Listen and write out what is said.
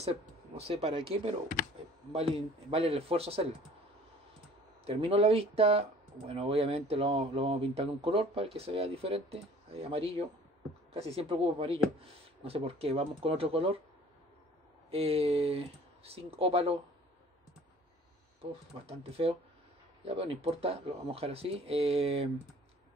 Hacer, no sé para qué, pero vale el esfuerzo hacerla. Termino la vista. Bueno, obviamente lo vamos a pintar de un color para que se vea diferente. Ahí amarillo. Casi siempre ocupo amarillo. No sé por qué. Vamos con otro color. Zinc ópalo. Uf, bastante feo. Ya, pero no importa, lo vamos a dejar así.